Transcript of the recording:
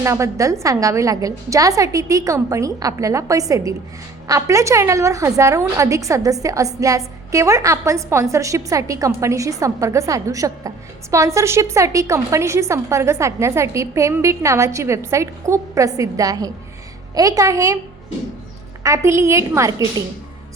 बद्दल सांगावे लागेल, ज्यासाठी ती कंपनी आपल्याला पैसे देईल. आपल्या चॅनलवर हजारोहून अधिक सदस्य असल्यास केवळ आपण स्पॉन्सरशिपसाठी कंपनीशी संपर्क साधू शकता. स्पॉन्सरशिपसाठी कंपनीशी संपर्क साधण्यासाठी फेमबीट नावाची वेबसाईट खूप प्रसिद्ध आहे. एक आहे ॲफिलिएट मार्केटिंग.